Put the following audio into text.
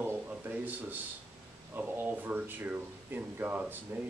A basis of all virtue in God's nature.